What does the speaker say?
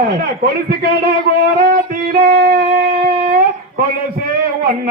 கொலுசு கடை கோரத்திலே கொலுசு.